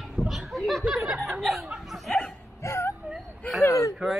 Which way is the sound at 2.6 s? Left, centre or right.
Left.